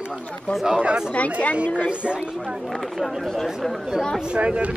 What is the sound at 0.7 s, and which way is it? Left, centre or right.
Speech, right.